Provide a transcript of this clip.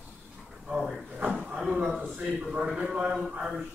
All right, I know that's the same, provide Little Island Irish.